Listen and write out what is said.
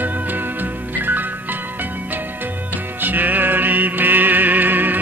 Cherry.